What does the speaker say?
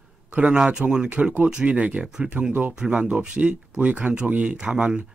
그러나 종은 결코 주인에게 불평도 불만도 없이 무익한 종이 다만